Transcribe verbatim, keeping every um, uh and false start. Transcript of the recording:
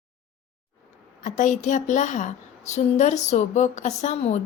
आता इथे आपला हा सुंदर सोबक असा मोदक.